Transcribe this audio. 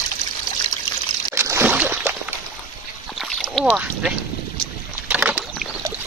哇塞！